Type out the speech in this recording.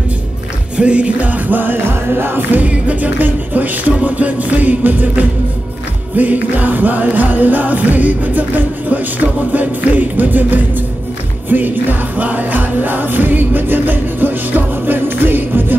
Flieg nach Valhalla, flieg mit dem Wind, durch Sturm und Wind, flieg mit dem Wind. Flieg nach Valhalla, flieg mit dem Wind, durch Sturm und Wind, flieg mit dem Wind. Flieg nach Valhalla, flieg mit dem Wind, durch Sturm und Wind, flieg mit dem